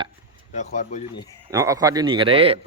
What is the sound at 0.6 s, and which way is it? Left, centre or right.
Speech, left.